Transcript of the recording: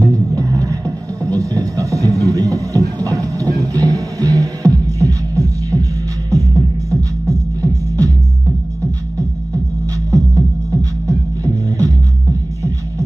Você está sendo entubado.